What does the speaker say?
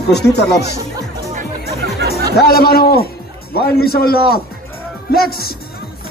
Kus tütarlaps. Tähelepanu, valmis olla, läks!